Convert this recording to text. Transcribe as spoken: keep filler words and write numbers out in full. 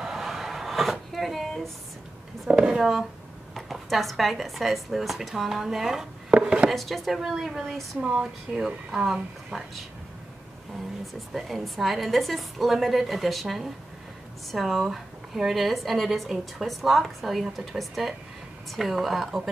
Here it is. It's a little dust bag that says Louis Vuitton on there. And it's just a really, really small, cute um, clutch. And this is the inside, and this is limited edition. So here it is, and it is a twist lock, so you have to twist it to uh, open.